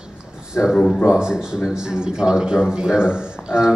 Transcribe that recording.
Several brass instruments and guitar, drums, whatever.